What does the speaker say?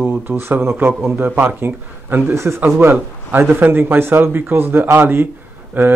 To 7 o'clock on the parking. And this is as well, I defending myself because the alley.